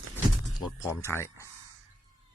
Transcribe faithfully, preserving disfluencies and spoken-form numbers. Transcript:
รถพร้อมใช้